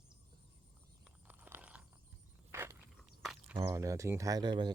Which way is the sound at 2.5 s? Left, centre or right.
Centre.